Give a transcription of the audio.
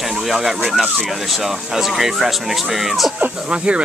And we all got written up together, so that was a great freshman experience. My favorite